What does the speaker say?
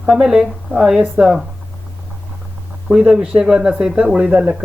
ಆಮೇಲೆ ಎಸ್, ಉಳಿದ ವಿಷಯಗಳನ್ನು ಸಹಿತ ಉಳಿದ ಲೆಕ್ಕ.